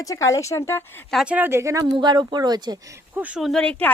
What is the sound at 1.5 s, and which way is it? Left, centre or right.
Speech, right.